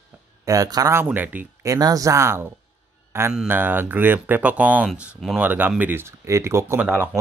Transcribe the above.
කරාබු නැටි, එනසාල් and peppercorns මොනවද ගම්මිරිස් ඒ ටික ඔක්කොම දාලා.